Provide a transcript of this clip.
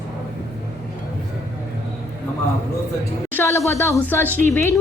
ನಮ್ಮ ಗೃಹ ಸಚಿವರು ವಿಶಾಲವಾದ ಹೊಸ ಶ್ರೀ ವೇಣು.